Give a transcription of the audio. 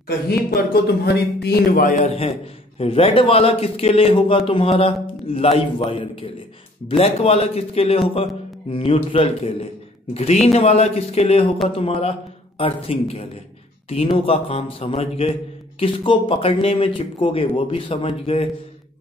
कहीं पर को तुम्हारी तीन वायर हैं, रेड वाला किसके लिए होगा तुम्हारा? लाइव वायर के लिए। ब्लैक वाला किसके लिए होगा? न्यूट्रल के लिए। ग्रीन वाला किसके लिए होगा तुम्हारा? अर्थिंग के लिए। तीनों का काम समझ गए, किसको पकड़ने में चिपकोगे वो भी समझ गए।